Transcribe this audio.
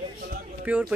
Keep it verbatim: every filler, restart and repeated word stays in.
Pure.